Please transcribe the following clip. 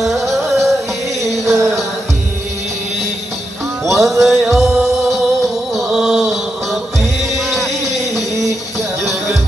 Ilahi, wahai Allah Rabbi, jaga.